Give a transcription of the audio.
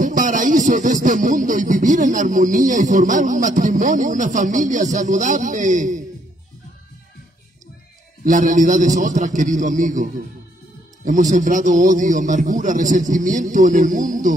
Paraíso de este mundo y vivir en armonía y formar un matrimonio, una familia saludable. La realidad es otra, querido amigo. Hemos sembrado odio, amargura, resentimiento en el mundo.